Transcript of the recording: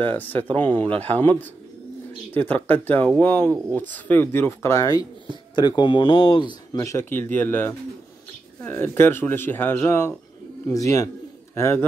السيترون ولا الحامض، تيترقد حتى هو وتصفية وديرو في قراعي. تريكومونوز، مشاكل ديال الكرش ولا شي حاجة مزيان هذا.